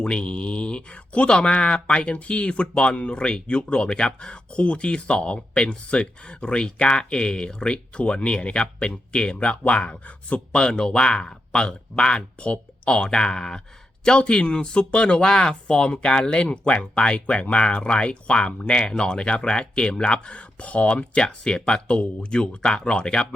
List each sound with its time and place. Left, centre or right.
0.0 s speech: left